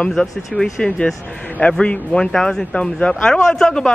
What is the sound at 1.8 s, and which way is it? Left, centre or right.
Speech, left.